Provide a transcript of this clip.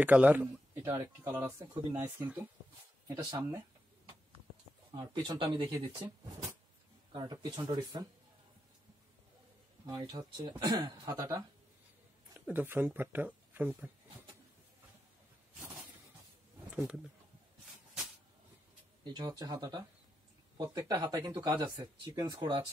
Colour, এটা আরেকটি colour আছে, খুবই নাইস কিন্তু। এটা সামনে আর পিছনটা আমি দেখিয়ে দিচ্ছি, কারণ এটা পিছনটা ডিফারেন্ট। এটা হচ্ছে হাতাটা, এটা ফ্রন্ট পার্টটা, ফ্রন্ট পার্ট, এটা হচ্ছে হাতাটা। প্রত্যেকটা হাতায় কিন্তু কাজ আছে, সিকোয়েন্স করা আছে।